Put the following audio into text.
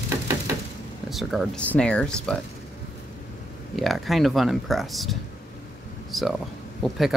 Disregard the snares, but yeah, kind of unimpressed. So we'll pick